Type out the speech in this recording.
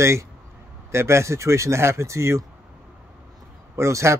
That bad situation that happened to you, when it was happening.